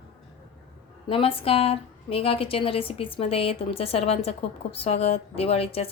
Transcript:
नमस्कार, मेघा किचन रेसिपीजमध्ये तुमचं सर्वांचं खूप खूप स्वागत. दिवाळीच्या.